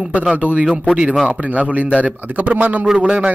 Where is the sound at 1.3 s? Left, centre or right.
Right.